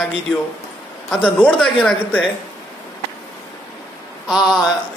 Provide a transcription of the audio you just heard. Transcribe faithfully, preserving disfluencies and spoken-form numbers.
ಆಗಿದೆಯೋ ಅಂತ ನೋಡಿದಾಗ ಏನಾಗುತ್ತೆ, ಆ.